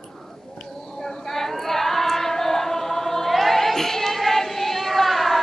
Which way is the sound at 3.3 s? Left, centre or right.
Centre.